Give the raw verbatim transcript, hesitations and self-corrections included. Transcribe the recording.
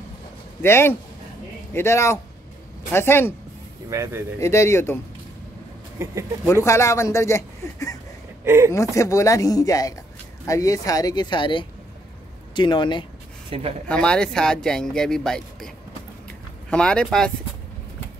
जैन इधर आओ, हसन मैं तो इधर इधर ही हो तुम। बोलू खाला आप अंदर जाए, मुझसे बोला नहीं जाएगा। अब ये सारे के सारे चिन्होने हमारे साथ जाएंगे अभी बाइक पे। हमारे पास।